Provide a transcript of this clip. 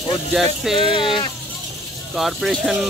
और जैसे कॉरपोरेशन।